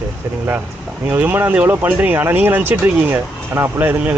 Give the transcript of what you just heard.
சரிங்களா? நீங்கள் விமனாக வந்து எவ்வளோ பண்ணுறீங்க, ஆனால் நீங்கள் நினச்சிட்டு இருக்கீங்க, ஆனால் அப்படிலாம் எதுவுமே.